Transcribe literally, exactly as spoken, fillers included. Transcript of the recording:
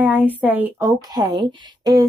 I say okay is